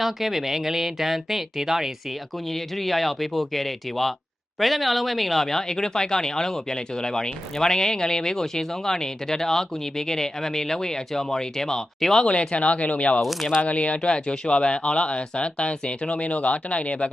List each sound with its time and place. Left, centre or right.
0.0 s speech: centre
2.5 s speech: centre
5.6 s speech: centre
12.3 s speech: left